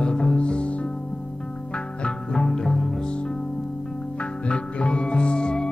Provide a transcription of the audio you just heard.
Lovers at windows, their ghosts.